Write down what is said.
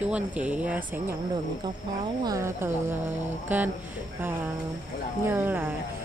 Chú anh chị sẽ nhận được những thông báo từ kênh như là.